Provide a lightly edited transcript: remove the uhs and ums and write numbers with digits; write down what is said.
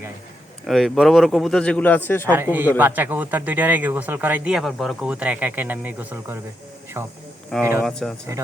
ওই বড় বড় কবুতর যেগুলো আছে সব কবুতর, বাচ্চা কবুতর দুইটারে গোসল করাই দিয়ে আবার বড় কবুতর একা একা নামিয়ে গোসল করবে সব। ও আচ্ছা আচ্ছা। এটা।